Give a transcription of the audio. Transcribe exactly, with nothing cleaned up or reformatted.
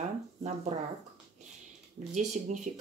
На брак, где сигнификация.